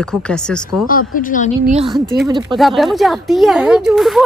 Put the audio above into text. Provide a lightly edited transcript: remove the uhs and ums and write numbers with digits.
देखो कैसे उसको। आपको जलानी नहीं आती है, मुझे पता है। मुझे आती है। झूठ।